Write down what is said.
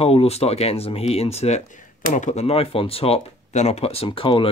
Coal will start getting some heat into it. Then I'll put the knife on top. Then I'll put some coal